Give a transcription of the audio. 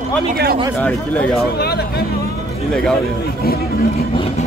Ó, Miguel. Cara, que legal, velho. Que legal mesmo.